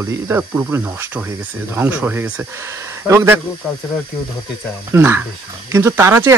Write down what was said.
এটা পুরোপুরি নষ্ট হয়ে গেছে, ধ্বংস হয়ে গেছে। এবং দেখ, কালচারাল কেউ ধরতে চায় না, কিন্তু তারা যে।